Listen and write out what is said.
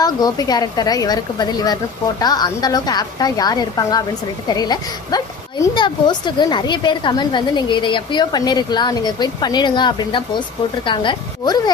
கோபி கேரக்டரை இவருக்கு பதில் இவர் போட்டால் அந்த அளவுக்கு ஆப்டா யார் இருப்பாங்க அப்படின்னு சொல்லிட்டு தெரியல. பட் இந்த போஸ்ட்டுக்கு நிறைய பேர் கமெண்ட் வந்து நீங்கள் இதை எப்பயோ பண்ணிருக்கலாம், நீங்கள் குவிட் பண்ணிடுங்க அப்படின்னு தான் போஸ்ட் போட்டிருக்காங்க. ஒரு